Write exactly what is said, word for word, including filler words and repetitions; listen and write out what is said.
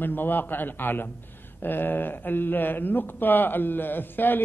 من مواقع العالم. النقطة الثالثة.